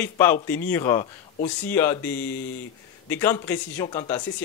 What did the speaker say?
Pas à obtenir aussi des grandes précisions quant à ces.